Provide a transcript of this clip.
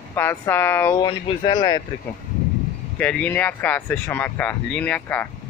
Passa o ônibus elétrico, que é linha K, se chama K, linha K.